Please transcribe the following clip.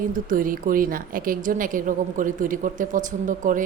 কিন্তু তৈরি করি না। এক একজন এক এক রকম করে তৈরি করতে পছন্দ করে।